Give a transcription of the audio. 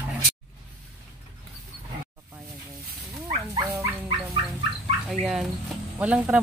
Papaya, guys. Oh, ang daming laman. Ayan. Walang trabaho.